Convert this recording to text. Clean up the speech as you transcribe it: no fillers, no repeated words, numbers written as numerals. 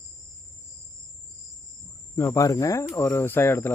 இங்கே பாருங்கள், ஒரு விவசாய இடத்துல.